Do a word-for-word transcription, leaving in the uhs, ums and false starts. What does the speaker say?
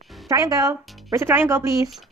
Triangle. Where's the triangle, please?